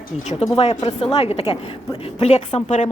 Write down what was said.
Нічого. То буває, присилаю таке плексом.